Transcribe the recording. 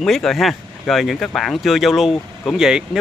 Biết rồi ha. Rồi những các bạn chưa giao lưu cũng vậy, nếu.